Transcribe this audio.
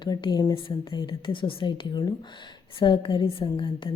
ಅಥವಾ TMS ಅಂತ ಇರುತ್ತೆ. ಸೊಸೈಟಿಗಳು, ಸಹಕಾರಿ ಸಂಘ ಅಂತ.